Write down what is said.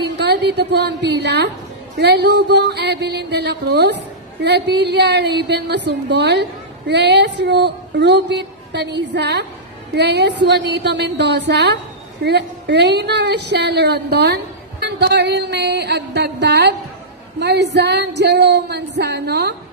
Lincoln, dito po ang pila. Relubong Evelyn de la Cruz, Revilla Raven Masumbol, Reyes Ruby Taniza, Reyes Juanito Mendoza, Reyna Rochelle Rondon, Doril May Agdagdag, Marzan Jerome Manzano,